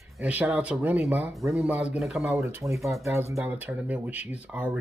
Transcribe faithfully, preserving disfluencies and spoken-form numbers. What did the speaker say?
And shout out to Remy Ma. Remy Ma is gonna come out with a twenty-five thousand dollar tournament, which she's already